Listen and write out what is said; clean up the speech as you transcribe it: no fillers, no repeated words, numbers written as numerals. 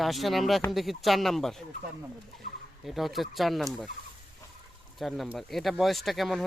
আসেন আমরা এখন দেখি 4 নাম্বার। এটা হচ্ছে 4 নাম্বার। 4 নাম্বার। এটা বয়সটা কেমন?